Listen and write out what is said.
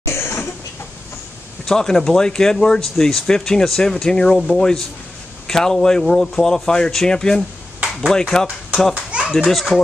We're talking to Blake Edwards, the 15 to 17-year-old boys Callaway World Qualifier champion. Blake, how tough did this course